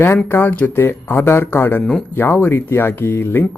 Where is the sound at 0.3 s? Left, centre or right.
Left.